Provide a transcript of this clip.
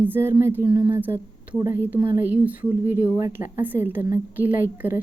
जर मैत्रिणींनो, माझा थोडाही तुम्हाला युजफुल व्हिडिओ वाटला असेल तर नक्की लाईक करा.